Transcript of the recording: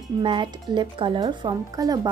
Matte Lip Color from Colorbar.